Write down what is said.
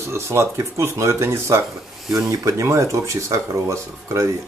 Сладкий вкус, но это не сахар. И он не поднимает общий сахар у вас в крови.